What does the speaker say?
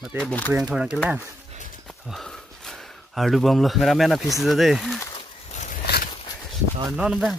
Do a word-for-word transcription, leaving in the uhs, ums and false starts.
Mate bongkru yang thorang kelang. Harlu bom lo. Cameraman office de. Non bang.